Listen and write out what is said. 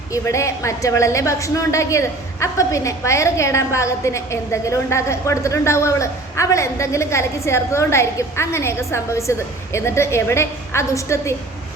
ഇവിടെ മറ്റവളല്ലേ ഭക്ഷണം ഉണ്ടാക്കിയത്. അപ്പം പിന്നെ വയറ് കേടാൻ പാകത്തിന് എന്തെങ്കിലും ഉണ്ടാക്കി കൊടുത്തിട്ടുണ്ടാവും അവൾ. അവൾ എന്തെങ്കിലും കലക്കി ചേർത്തതുകൊണ്ടായിരിക്കും അങ്ങനെയൊക്കെ സംഭവിച്ചത്. എന്നിട്ട് എവിടെ ആ ദുഷ്ടത്തി?